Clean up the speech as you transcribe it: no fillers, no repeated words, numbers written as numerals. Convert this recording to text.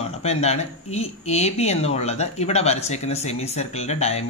അപ്പോൾ എന്താണ് ഈ AB എന്നുള്ളത് ഇവിടെ വരച്ചേക്കുന്ന സെമി സർക്കിളിന്റെ ഡയമീറ്റർ.